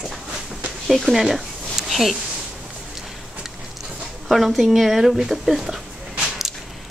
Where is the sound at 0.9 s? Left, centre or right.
Centre.